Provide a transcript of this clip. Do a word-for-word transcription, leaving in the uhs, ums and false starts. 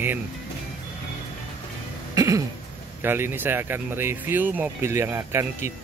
Kali ini saya akan mereview mobil yang akan kita